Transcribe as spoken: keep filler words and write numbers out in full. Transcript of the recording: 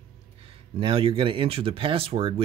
Now you're gonna enter the password, which